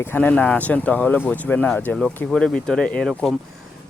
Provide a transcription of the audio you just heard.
এখানে না আসেন তাহলে বুঝবেন না যে লক্ষ্মীপুরের ভিতরে এরকম।